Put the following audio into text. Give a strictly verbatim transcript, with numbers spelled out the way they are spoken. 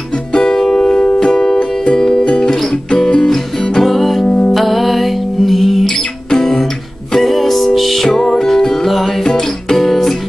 What I need in this short life is.